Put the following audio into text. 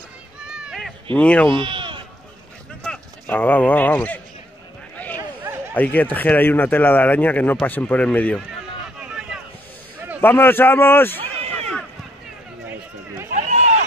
Ñium. Vamos, vamos, vamos, vamos. Hay que tejer ahí una tela de araña que no pasen por el medio. ¡Vamos, vamos!